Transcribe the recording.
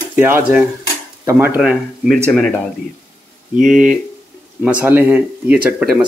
प्याज है, टमाटर हैं, मिर्चें मैंने डाल दी है। ये मसाले हैं, ये चटपटे।